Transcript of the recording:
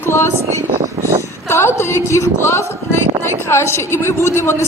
Класний тато, який вклав найкраще, і ми будемо.